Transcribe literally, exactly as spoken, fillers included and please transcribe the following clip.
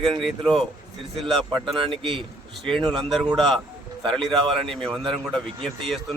రీతిలో సిరిసిల్ల పట్టణానికి శ్రేణులందరూ కూడా తరలి రావాలని మేమందరం కూడా విజ్ఞప్తి చేస్తున్నాం.